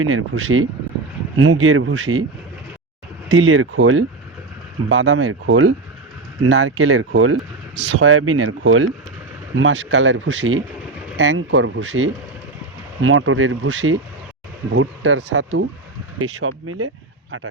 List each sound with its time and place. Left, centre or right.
0.0 s speech: right
3.2 s speech: right